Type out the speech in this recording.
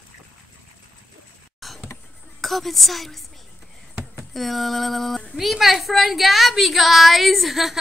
Come inside with me. Meet my friend Gabby, guys.